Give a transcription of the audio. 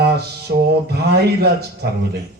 Sodhai lach tharwile.